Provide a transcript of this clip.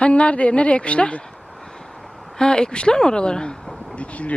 Hani nerede? Nereye ekmişler? Önünde. Ha, ekmişler mi oralara? Dikiliyor.